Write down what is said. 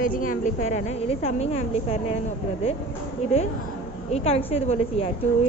Amplifier ആണ്. ഇതിൽ summing ആംപ്ലിഫയറിനെയാണ് നോക്കുന്നത്. ഇത് ഈ കണക്ഷൻ ഇതുപോലെ ചെയ്യാം. 2.